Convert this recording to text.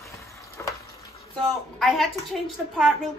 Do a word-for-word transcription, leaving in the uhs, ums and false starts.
So I had to change the pot real